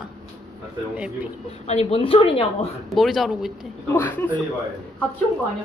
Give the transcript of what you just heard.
나 진짜 영어 죽이고 싶었어. 아니, 뭔 소리냐고. 머리 자르고 있대. 같이 온 거 아니야?